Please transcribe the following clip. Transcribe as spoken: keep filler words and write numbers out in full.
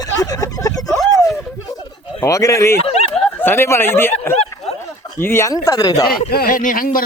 ಹೋಗ್ರಿ ರೀ ಸಂದೀಪಣ್ಣ. ಇದು ಇದು ಎಂತದ್ರಿ ಇದು? ನೀ ಹೆಂಗ್?